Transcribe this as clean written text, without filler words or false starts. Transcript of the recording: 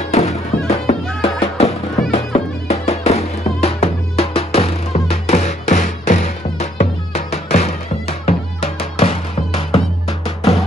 (no speech)